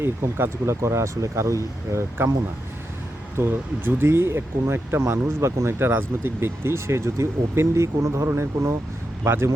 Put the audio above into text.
এরকম কাজগুলো করা আসলে কারোই কাম্য না। তো যদি কোনো একটা মানুষ বা কোনো একটা রাজনৈতিক ব্যক্তি সে যদি ওপেনলি কোনো ধরনের কোনো বাজে।